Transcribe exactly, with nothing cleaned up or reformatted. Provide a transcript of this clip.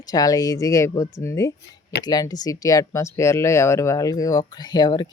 చాలా ఈజీగా అయిపోతుంది. ఇట్లాంటి సిటీ అట్మాస్ఫియర్లో ఎవరి వాళ్ళు ఎవరికి.